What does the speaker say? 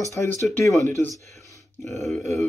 Thyristor T1, it is